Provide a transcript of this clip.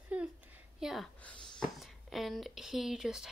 Yeah. And he just